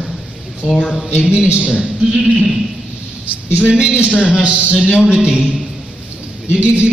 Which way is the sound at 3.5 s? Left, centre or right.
Right.